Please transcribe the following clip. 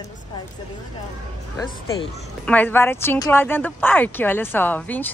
Nos parques, é bem legal. Gostei. Mais baratinho que lá dentro do parque, olha só. 20.